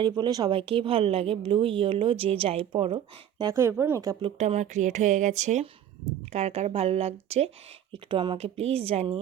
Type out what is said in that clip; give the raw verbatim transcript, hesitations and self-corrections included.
শাড়ি পরলে সবাইকেই ভালো লাগে, ব্লু, ইয়েলো যে যাই পরো। দেখো, এরপর মেকআপ লুকটা আমার ক্রিয়েট হয়ে গেছে। কার কার ভালো লাগছে একটু আমাকে প্লিজ জানিও।